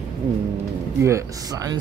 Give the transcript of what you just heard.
5月